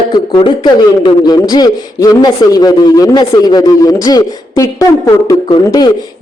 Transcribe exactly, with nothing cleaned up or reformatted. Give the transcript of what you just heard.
கொடுக்க வேண்டும் என்று என்ன செய்வது என்ன செய்வது என்று திட்டம் போட்டுக்கொண்டு.